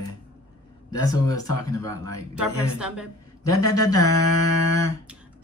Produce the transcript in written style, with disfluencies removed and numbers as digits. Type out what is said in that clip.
That's what we was talking about. Like, Do I press done, babe? Dun dun dun dun.